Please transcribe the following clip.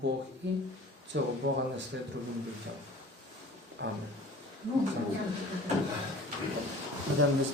Бог, і цього Бога несли другим людям. Амінь. Будемо.